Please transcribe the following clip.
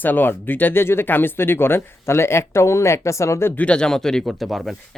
সালোয়ার দুইটা দিয়ে যদি কামিজ তৈরি করেন তাহলে একটা ওড়না একটা সালোয়ার দিয়ে দুইটা জামা তৈরি করতে পারবেন।